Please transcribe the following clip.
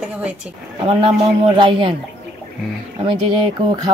হয়েছে। আমার নাম মোহাম্মদ রাইহান। আমি যে যে।